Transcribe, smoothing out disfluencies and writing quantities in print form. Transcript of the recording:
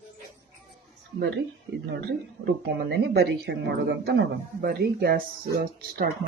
ಬರ್ರಿ, ಇದು ನೋಡ್ರಿ, ರುಬ್ಕೊಂಬಂದೇನಿ. ಬರ್ರಿ, ಹೆಂಗೆ ಮಾಡೋದಂತ ನೋಡೋಣ. ಬರ್ರಿ, ಗ್ಯಾಸ್ ಸ್ಟಾರ್ಟ್.